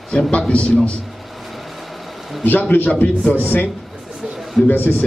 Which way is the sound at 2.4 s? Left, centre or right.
Left.